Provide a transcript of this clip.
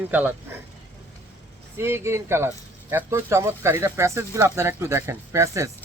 Colour, sea green colour, এত চমৎকার। এটা প্যাসেজগুলো আপনারা একটু দেখেন, প্যাসেজ।